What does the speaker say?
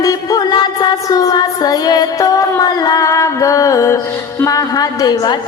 फुलाचा सुवास येतो मला ग. महादेवाच्या.